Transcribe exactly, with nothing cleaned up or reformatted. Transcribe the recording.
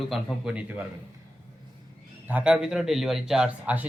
Confirm করে নিতে পারবেন। ঢাকার ভিতরে ডেলিভারি চার্জ আশি।